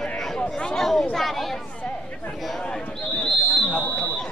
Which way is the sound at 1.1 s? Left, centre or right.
Centre.